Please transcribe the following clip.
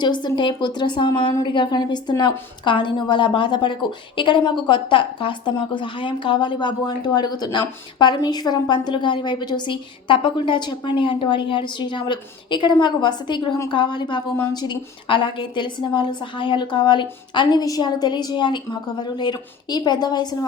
చూస్తుంటే పుత్ర సమానుడిగా కనిపిస్తున్నావు. కానీ నువ్వు అలా బాధపడకు. ఇక్కడ మాకు కొత్త, కాస్త మాకు సహాయం కావాలి బాబు అంటూ అడుగుతున్నాం. పరమేశ్వరం పంతులు గారి వైపు చూసి తప్పకుండా చెప్పండి అంటూ అడిగాడు శ్రీరాములు. ఇక్కడ మాకు వసతి గృహం కావాలి బాబు, మంచిది. అలాగే తెలిసిన వాళ్ళు సహాయాలు కావాలి, అన్ని విషయాలు తెలియజేయాలి. మాకు ఎవరూ లేరు ఈ పెద్ద వయసులో.